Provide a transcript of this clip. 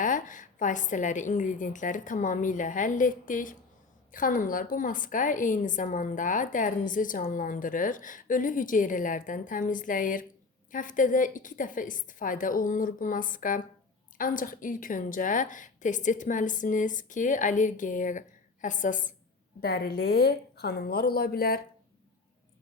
Vasitələri, inqrediyentləri tamamilə həll etdik. Xanımlar, bu maska eyni zamanda dərinizi canlandırır, ölü hüceyrələrdən təmizləyir. Həftədə 2 dəfə istifadə olunur bu maska. Ancaq ilk öncə test etməlisiniz ki, allergiyaya həssas dərili xanımlar ola bilər.